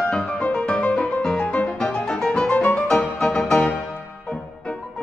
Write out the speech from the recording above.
(no speech)